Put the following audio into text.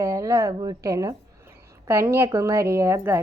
ఎలా పుట్టెను. కన్యాకుమారి.